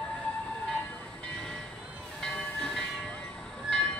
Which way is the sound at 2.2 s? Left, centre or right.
Centre.